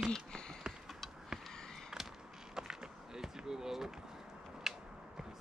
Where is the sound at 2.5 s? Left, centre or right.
Centre.